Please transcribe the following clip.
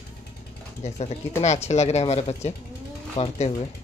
देख सकते हैं कितना अच्छे लग रहे हैं हमारे बच्चे पढ़ते हुए।